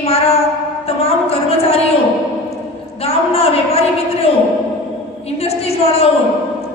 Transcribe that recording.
મારા તમામ કર્મચારીઓ, ગામના વેપારી મિત્રો, ઇન્ડસ્ટ્રીઝવાળાઓ.